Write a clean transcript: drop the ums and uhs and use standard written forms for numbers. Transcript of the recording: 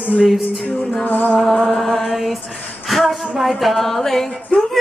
Sleeps tonight. Hush, my darling.